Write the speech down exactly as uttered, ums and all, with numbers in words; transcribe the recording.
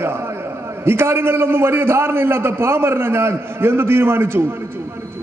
ഈ കാര്യങ്ങളിലൊന്നും വലിയ ധാരണയില്ലാത്ത പാമരനെ ഞാൻ എന്ത് തീരുമാനിച്ചു?